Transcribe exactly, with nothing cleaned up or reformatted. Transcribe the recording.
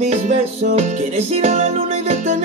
Mis besos, quieres ir a la luna y detener.